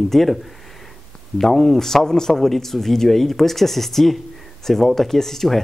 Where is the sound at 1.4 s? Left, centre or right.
Centre.